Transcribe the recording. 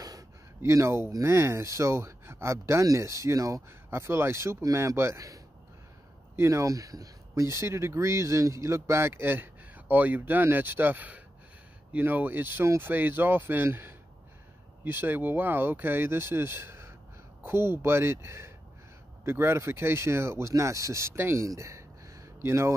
You know, man, so I've done this, you know, I feel like Superman, but, you know, when you see the degrees and you look back at all you've done, that stuff, you know, it soon fades off and you say, well, wow, okay, this is cool, but the gratification was not sustained, you know.